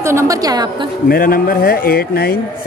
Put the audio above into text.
तो नंबर क्या है आपका? मेरा नंबर है 89।